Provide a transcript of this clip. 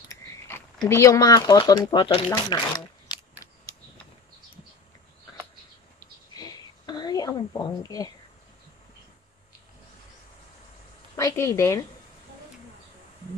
Hindi yung mga cotton-cotton lang na ano. Ay, ang bongge. Maikli din?